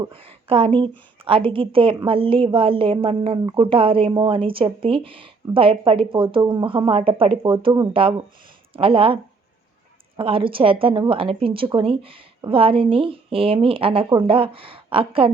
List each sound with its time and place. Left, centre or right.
0.0 s a woman's voice: right
10.2 s a woman's voice: right